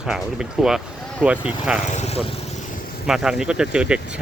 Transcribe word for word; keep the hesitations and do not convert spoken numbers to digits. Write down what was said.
ขาวจะเป็นครัวครัวสีขาวทุกคน มาทางนี้ก็จะเจอเด็ก